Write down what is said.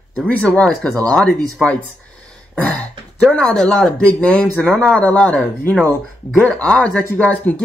The reason why is because a lot of these fights, they're not a lot of big names and they're not a lot of, you know, good odds that you guys can get.